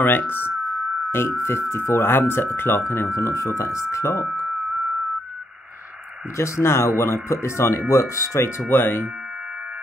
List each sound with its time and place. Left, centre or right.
1.1 s speech: left
3.9 s speech: left
6.3 s speech: left
7.9 s speech: left
8.6 s speech: left